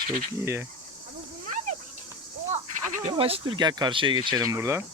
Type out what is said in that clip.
Çok iyi. Ama bunlar da küçük. O, ama Yavaş dur, gel karşıya geçelim buradan.